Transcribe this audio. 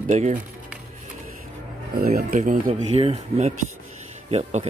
Bigger. Oh, they got big ones over here. Mepps. Yep, okay.